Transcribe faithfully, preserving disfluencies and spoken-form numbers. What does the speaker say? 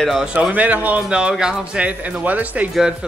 So we made it home though, got home safe, and the weather stayed good for